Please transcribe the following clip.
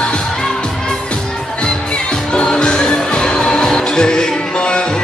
Take my